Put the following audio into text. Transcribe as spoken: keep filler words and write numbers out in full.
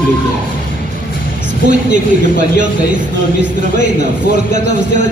Спутник и компаньон таинственного мистера Вейна, Форд готов сделать.